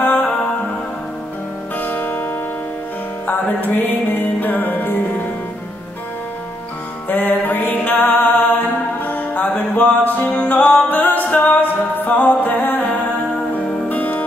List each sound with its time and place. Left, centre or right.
0.0 s music: left
1.8 s music: left
3.3 s music: left
7.1 s music: left
9.4 s music: left
10.9 s music: left
12.8 s music: left
13.8 s music: left